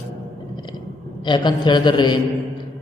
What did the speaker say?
ಯಾಕಂತ ಹೇಳಿದ್ರೆ ರೀ.